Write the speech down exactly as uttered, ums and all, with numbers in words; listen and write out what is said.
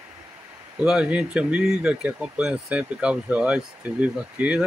Olá, gente amiga que acompanha sempre Carlos Joás, T V Vaqueira.